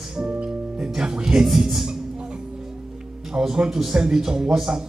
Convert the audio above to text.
The devil hates it. I was going to send it on WhatsApp.